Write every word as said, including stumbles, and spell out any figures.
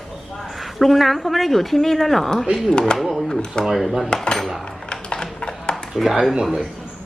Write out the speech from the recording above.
ลุงน้ำเขาไม่ได้อยู่ที่นี่แล้วเหรอ ไม่อยู่เขาบอกว่าอยู่ซอยบ้านคุณดารา เขาย้ายไปหมดเลย